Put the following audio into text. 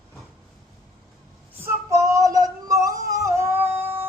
Sa palad mo.